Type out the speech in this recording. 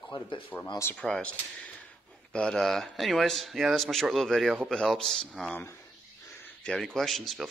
Quite a bit for them. I was surprised. But anyways, yeah, that's my short little video. Hope it helps. If you have any questions, feel